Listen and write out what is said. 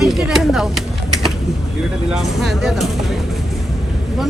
দাও। হ্যাঁ, দিয়ে দাও।